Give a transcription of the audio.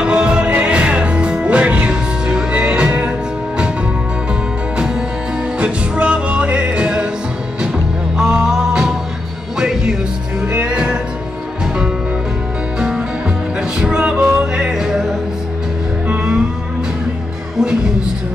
Is we're used to it. The trouble is, oh, we're used to it. The trouble is, we're used to